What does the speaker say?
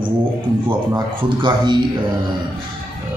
वो उनको अपना खुद का ही।